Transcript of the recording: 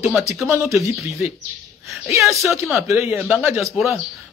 Automatiquement notre vie privée. Il y a un soeur qui m'a appelé hier, Mbanga Diaspora.